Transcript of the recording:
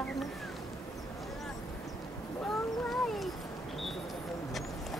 Wrong way.